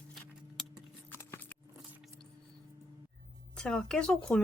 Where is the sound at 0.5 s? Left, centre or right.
Centre.